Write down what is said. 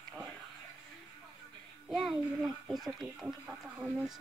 Yeah, you like basically think about the homeless.